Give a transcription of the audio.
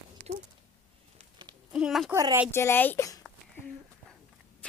Tu? Ma corregge lei.